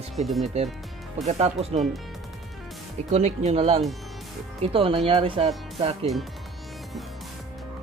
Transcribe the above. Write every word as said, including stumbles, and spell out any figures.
Speedometer. Pagkatapos nun, i-connect nyo na lang. Ito ang nangyari sa, sa akin.